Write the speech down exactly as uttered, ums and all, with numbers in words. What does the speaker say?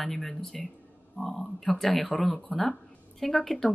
아니면 이제 어, 벽장에 걸어놓거나 생각했던.